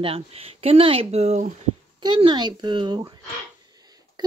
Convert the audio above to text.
Down. Good night, Boo. Good night, Boo.